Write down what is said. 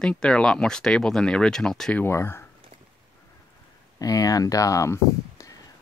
Think they're a lot more stable than the original two were. And